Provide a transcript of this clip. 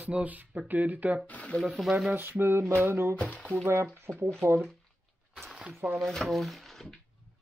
Sådan noget spaghetti der. Men lad os nu være med at smide maden ud. Kunne være for brug for det. Det fejler ikke noget.